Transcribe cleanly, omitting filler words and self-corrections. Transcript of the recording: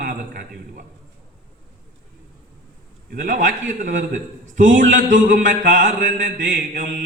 காட்டி விடுவார். இதெல்லாம் வாக்கியத்துல வருது. ஸ்தூல துகும காரண தேகம்.